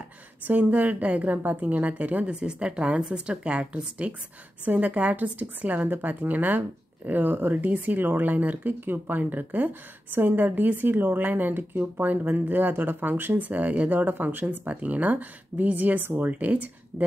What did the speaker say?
So இந்த diagram பார்த்தீங்கன்னா தெரியும், this is the transistor characteristics. So இந்த கேரக்டரிஸ்டிக்ஸில் வந்து பார்த்தீங்கன்னா ஒரு DC load line இருக்குது, கியூ பாயிண்ட் இருக்குது. ஸோ இந்த DC load line and Q point வந்து அதோட ஃபங்க்ஷன்ஸ், எதோட ஃபங்க்ஷன்ஸ் பார்த்தீங்கன்னா VGS voltage.